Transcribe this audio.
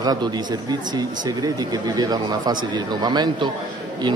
Parlato di servizi segreti che vivevano una fase di rinnovamento in